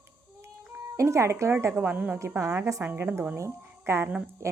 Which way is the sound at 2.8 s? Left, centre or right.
Right.